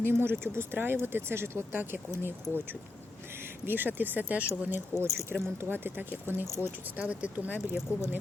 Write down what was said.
Вони можуть обустраювати це житло так, як вони хочуть, вішати все те, що вони хочуть, ремонтувати так, як вони хочуть, ставити ту мебель, яку вони.